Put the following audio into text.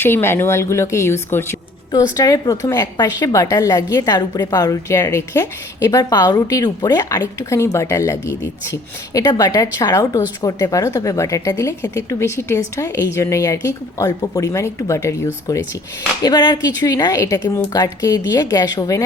সেই ম্যানুয়ালগুলোকে ইউজ করছি। টোস্টারে প্রথমে এক পাশে বাটার লাগিয়ে তার উপরে পাউরুটিটা রেখে এবার পাউরুটির উপরে আরেকটুখানি বাটার লাগিয়ে দিচ্ছি। এটা বাটার ছাড়াও টোস্ট করতে পারো, তবে বাটারটা দিলে খেতে একটু বেশি টেস্ট হয়, এই জন্যই আর কি খুব অল্প পরিমাণে একটু বাটার ইউজ করেছি। এবার আর কিছুই না, এটাকে মুখ আটকে দিয়ে গ্যাস ওভেনে।